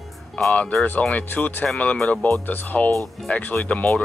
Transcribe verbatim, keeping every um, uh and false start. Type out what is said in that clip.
Uh, there's only two ten millimeter bolts that hold actually the motor.